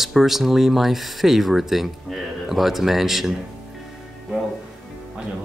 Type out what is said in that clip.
Personally my favorite thing about the mansion. Well, on your